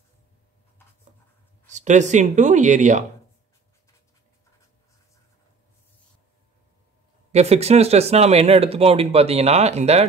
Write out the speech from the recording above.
Stress into area. இங்கே frictional ஸ்ட்ரெஸ்னால் நம்ம என்ன எடுத்துப்போம் அப்படின்னு பார்த்தீங்கன்னா இந்த